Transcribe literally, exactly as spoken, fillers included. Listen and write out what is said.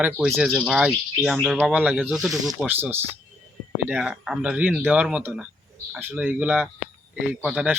কইছে যে ভাই, তুই আমরা বাবা লাগে যতটুকু করছস, এটা আমরা ঋণ দেওয়ার মতো না। আসলে এইগুলা এই কথাটা।